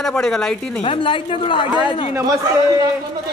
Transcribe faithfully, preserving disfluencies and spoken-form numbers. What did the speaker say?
आना पड़ेगा, लाइट ही नहीं। मैम लाइट ने थोड़ा आगे। जी नमस्ते।